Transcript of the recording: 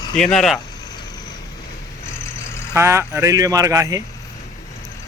येणारा हा रेल्वे मार्ग आहे.